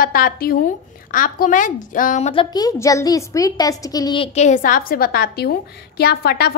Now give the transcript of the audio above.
बताती हूँ आपको मैं, मतलब कि जल्दी स्पीड टेस्ट के लिए के हिसाब से बताती हूँ कि आप फटाफट।